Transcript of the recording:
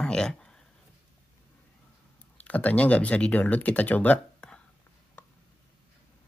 Ya. Katanya nggak bisa di-download, kita coba.